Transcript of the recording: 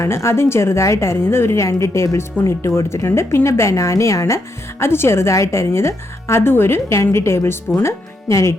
അതും ചെറുതായിട്ട് അരിഞ്ഞത് ഒരു 2 ടേബിൾ സ്പൂൺ ഇട്ട് കൊടുത്തിട്ടുണ്ട്. പിന്നെ ബനാനയാണ്, അത് ചെറുതായിട്ട് അരിഞ്ഞത്, അതും ഒരു 2 ടേബിൾ സ്പൂണ് ഞാൻ ഇട്ട്.